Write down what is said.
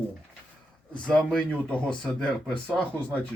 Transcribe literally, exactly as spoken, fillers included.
За меню того Седер Песаху, значить.